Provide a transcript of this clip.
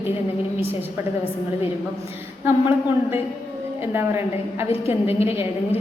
എന്തെങ്കിലും വിശേഷപ്പെട്ട ദിവസങ്ങൾ വരുമ്പം നമ്മളെ കൊണ്ട് എന്താ പറയണ്ടേ, അവർക്ക് എന്തെങ്കിലും ഏതെങ്കിലും.